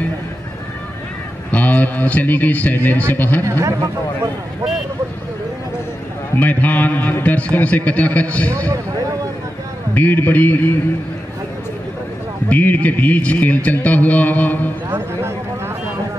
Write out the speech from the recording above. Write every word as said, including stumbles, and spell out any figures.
और चली गई साइडलाइन से बाहर। मैदान दर्शकों से कचाकच, भीड़ बड़ी भीड़ के बीच खेल चलता हुआ।